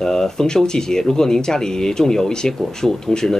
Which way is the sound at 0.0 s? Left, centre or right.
Centre.